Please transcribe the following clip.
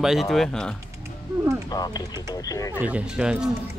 Lambat situ eh. Ha. Okey, terima kasih. Okey, sekarang.